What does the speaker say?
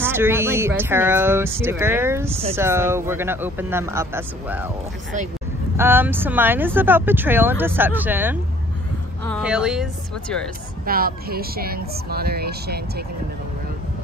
Mystery tarot stickers, so we're gonna open them up as well. So mine is about betrayal and deception. Haley's, what's yours? About patience, moderation, taking the middle road.